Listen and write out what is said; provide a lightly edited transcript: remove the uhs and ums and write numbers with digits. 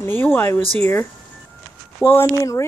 Me why I was here. Well, I mean,